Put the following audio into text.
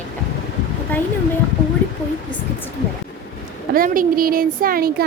അപ്പോൾ അതിന് മുമ്പേ ഞാൻ ഓടിപ്പോയി നിസ്കരിച്ചിട്ടും വരാം. അപ്പോൾ നമ്മുടെ ഇൻഗ്രീഡിയൻസ് ആണ് ഈ.